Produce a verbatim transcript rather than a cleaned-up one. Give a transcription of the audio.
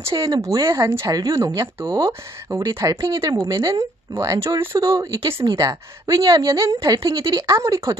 체에는 무해한 잔류 농약도 우리 달팽이들 몸에는 뭐 안 좋을 수도 있겠습니다. 왜냐하면은 달팽이들이 아무리 커도